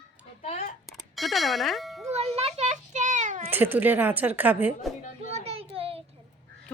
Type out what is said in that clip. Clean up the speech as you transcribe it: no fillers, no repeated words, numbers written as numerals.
কোথায় যাবে না? তেঁতুলের আচার খাবে।